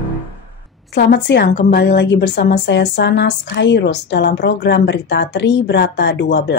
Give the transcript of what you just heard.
Selamat siang, kembali lagi bersama saya Sanas Khairus dalam program Berita Tribrata 12.